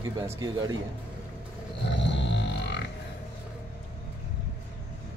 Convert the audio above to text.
की भैंस की गाड़ी है।